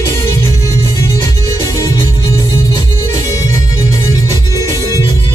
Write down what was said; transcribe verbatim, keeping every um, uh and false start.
(no speech)